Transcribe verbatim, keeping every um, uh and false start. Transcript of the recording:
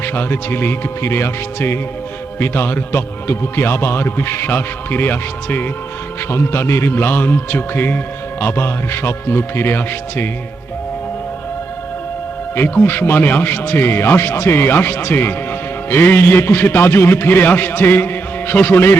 আশার ঝিলিক ফিরে আসছে, পিতার তপ্ত বুকে আবার বিশ্বাস ফিরে আসছে, সন্তানের ম্লান চোখে আবার স্বপ্ন ফিরে আসছে। একুশ মানে আসছে, আসছে, আসছে। এই একুশে তাজুল ফিরে আসছে, শোষণের।